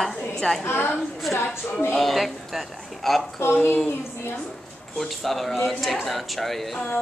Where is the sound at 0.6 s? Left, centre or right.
Left.